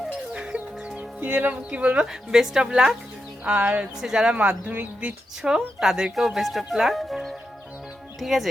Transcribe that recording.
কি যেন কি বলবো, best of luck. আর হচ্ছে যারা মাধ্যমিক দিচ্ছ তাদেরকেও best of luck, ঠিক আছে।